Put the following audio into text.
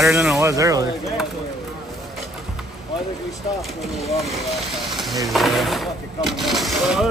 Better than it was earlier. Well, I think we stopped a little longer last time. Yeah. Fuck it coming back.